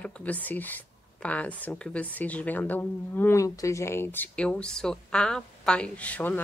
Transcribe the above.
Que vocês façam, que vocês vendam muito, gente. Eu sou apaixonada.